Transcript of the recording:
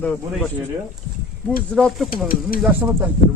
Bu ne işe yarıyor? Bu ziraatta kullanılır. Bunu ilaçlama tankeri.